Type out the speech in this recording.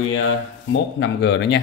5G nữa nha.